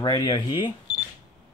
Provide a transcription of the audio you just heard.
Radio here.